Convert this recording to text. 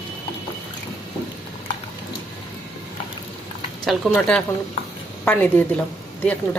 চাল কুমড়াটা এখন পানি দিয়ে দিলাম, দিয়ে এখন।